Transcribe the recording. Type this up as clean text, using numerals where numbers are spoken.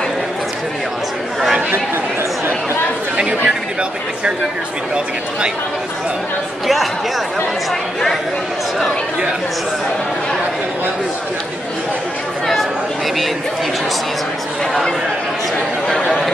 That's pretty awesome. Right. And you appear to be developing, the character appears to be developing a type as well. Yeah, that one's, yeah, so. Yeah. It's, I guess maybe in future seasons we'll have certain other.